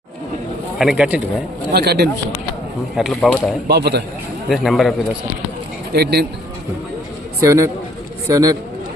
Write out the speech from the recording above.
అని కట్టింటివే? కట్టింది సార్. ఎట్లా బాగుతాయి? బాగుపోతాయి. అదే నెంబర్ అయిపోతుందా సార్? 897878.